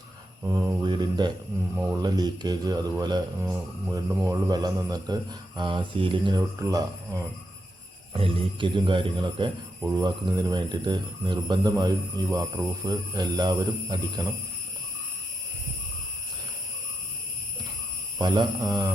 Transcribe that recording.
വീടിന്റെ മുകളിലെ ലീക്കേജ്, അതുപോലെ വീടിന്റെ മുകളിൽ വെള്ളം നിന്നിട്ട് സീലിങ്ങിലോട്ടുള്ള ലീക്കേജും കാര്യങ്ങളൊക്കെ ഒഴിവാക്കുന്നതിന് വേണ്ടിയിട്ട് നിർബന്ധമായും ഈ വാട്ടർ പ്രൂഫ് എല്ലാവരും അടിക്കണം. പല